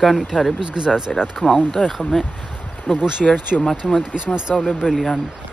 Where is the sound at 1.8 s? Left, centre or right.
Left.